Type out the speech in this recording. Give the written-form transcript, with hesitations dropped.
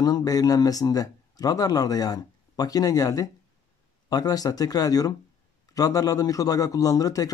Belirlenmesinde. Radarlarda yani. Bak yine geldi. Arkadaşlar tekrar ediyorum. Radarlarda mikrodalga kullanılır. Tekrar.